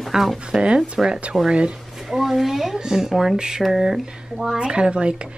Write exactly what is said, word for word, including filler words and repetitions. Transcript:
Outfits. We're at Torrid. Orange. An orange shirt. White. It's kind of like